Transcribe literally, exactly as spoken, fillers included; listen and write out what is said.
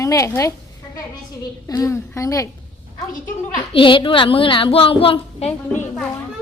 รั้งแรกเฮ้ย ครั้งแรกในชีวิต อืมครั้งแรก เอาอย่าจุ่มลูกล่ะ เอ๊ะดูละมือนะบ่วงบ่วงเฮ้ยนี่บ่วง